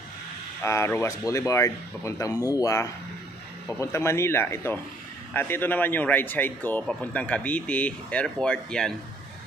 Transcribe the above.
Roxas Boulevard, papuntang MUA, papuntang Manila, ito. At ito naman yung right side ko, papuntang Cavite Airport, yan.